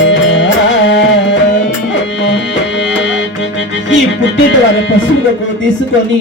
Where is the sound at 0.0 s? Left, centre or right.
Left.